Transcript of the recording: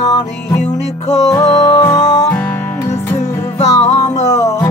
On a unicorn, a suit of armor.